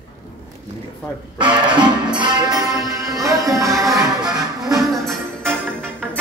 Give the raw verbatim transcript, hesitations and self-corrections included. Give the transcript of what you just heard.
Let me get five deep breaths.